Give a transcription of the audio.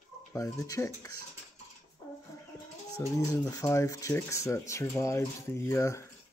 by the chicks. So these are the 5 chicks that survived the